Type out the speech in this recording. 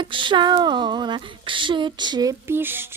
Jak szalona, krzyczy, piszczy.